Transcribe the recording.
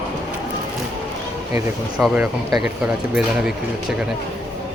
এই দেখুন সব এরকম প্যাকেট করা আছে, বেদানা বিক্রি হচ্ছে এখানে।